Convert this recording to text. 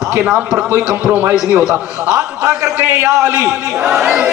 के नाम पर कोई कंप्रोमाइज नहीं होता। हाथ उठाकर कहें या अली।